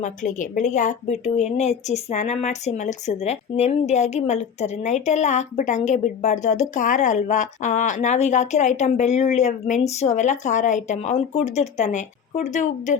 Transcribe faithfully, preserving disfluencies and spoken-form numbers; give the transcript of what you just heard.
ಮಕ್ಕಳಿಗೆ ಬೆಳಿಗ್ಗೆ ಹಾಕ್ಬಿಟ್ಟು ಎಣ್ಣೆ ಹಚ್ಚಿ ಸ್ನಾನ ಮಾಡಿಸಿ ಮಲಗಿಸಿದ್ರೆ ನೆಮ್ಮದಿಯಾಗಿ ಮಲಗ್ತಾರೆ. ನೈಟೆಲ್ಲ ಹಾಕ್ಬಿಟ್ಟು ಹಂಗೆ ಬಿಡಬಾರ್ದು, ಅದು ಖಾರ ಅಲ್ವಾ. ನಾವೀಗ ಹಾಕಿರೋ ಐಟಮ್ ಬೆಳ್ಳುಳ್ಳಿ, ಮೆಣಸು ಅವೆಲ್ಲ ಖಾರ ಐಟಮ್. ಅವ್ನು ಕುಡ್ದಿರ್ತಾನೆ, ಕುಡ್ದು ಉಗ್ದಿರ್ತಾನೆ.